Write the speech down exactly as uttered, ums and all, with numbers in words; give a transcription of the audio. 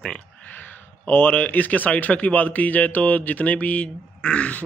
हैं। और इसके साइड इफ़ेक्ट की बात की जाए तो जितने भी।